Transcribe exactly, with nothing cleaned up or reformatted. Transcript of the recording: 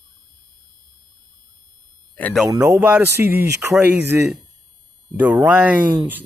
And don't nobody see these crazy, deranged.